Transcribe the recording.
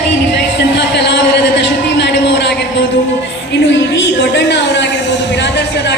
ನಿಭಾಯಿಸಿದಂತಹ ಕಲಾವಿದರಾದಂಥ ಶ್ರುತಿ madam ಅವರಾಗಿರ್ಬೋದು, ಇನ್ನು ಇಡೀ ದೊಡ್ಡಣ್ಣ ಅವರಾಗಿರ್ಬೋದು, Biradar sir.